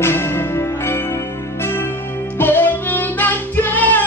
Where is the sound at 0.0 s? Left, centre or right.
Left.